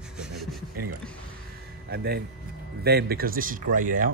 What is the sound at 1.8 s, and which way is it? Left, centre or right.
A man's voice, right.